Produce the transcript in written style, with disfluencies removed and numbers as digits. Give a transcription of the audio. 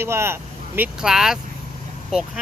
ว่า Mid Class